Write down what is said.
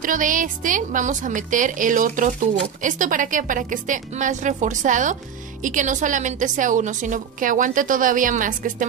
Dentro de este vamos a meter el otro tubo. ¿Esto para qué? Para que esté más reforzado y que no solamente sea uno, sino que aguante todavía más, que esté